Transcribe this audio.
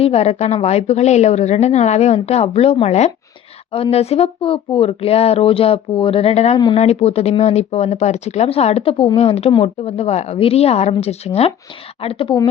வரக்கான வாய்ப்புகளே இல்லை. ஒரு 2 நாளாகவே வந்துட்டு அவ்வளோ மழை. அந்த சிவப்பு பூ இருக்கு இல்லையா, ரோஜா பூ, ஒரு 2 நாள் முன்னாடி பூத்ததையுமே வந்து இப்போ வந்து பறிச்சுக்கலாம். ஸோ அடுத்த பூவுமே வந்துட்டு மொட்டு வந்து விரிய ஆரம்பிச்சிருச்சுங்க. அடுத்த பூவுமே.